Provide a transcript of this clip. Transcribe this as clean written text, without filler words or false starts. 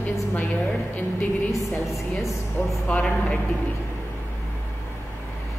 Is measured in degree Celsius or Fahrenheit degree.